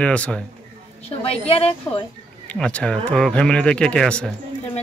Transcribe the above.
হয়? সবাই কি আর এক হয়? আচ্ছা, তো ফ্যামিলিতে কে কে আছে?